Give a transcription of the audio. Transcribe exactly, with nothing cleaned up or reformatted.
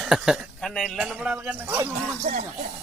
கண்ணு இல்லைன்னு போடாத கண்ணு.